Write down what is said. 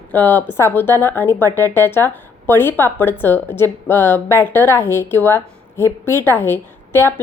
साबुदाणा आणि बटाट्याच्या पळी पापडचं जे बॅटर आहे किंवा हे पीठ आहे ते.